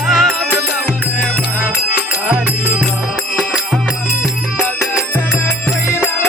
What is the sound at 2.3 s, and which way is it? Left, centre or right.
Music, right.